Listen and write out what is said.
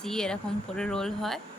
এরকম করে রোল হয়।